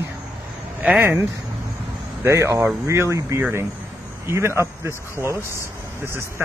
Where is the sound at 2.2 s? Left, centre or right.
Right.